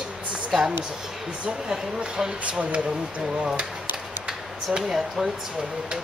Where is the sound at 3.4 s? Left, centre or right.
Centre.